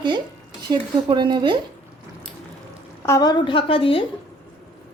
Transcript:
সেদ্ধ করে নেবে। আবারও ঢাকা দিয়ে।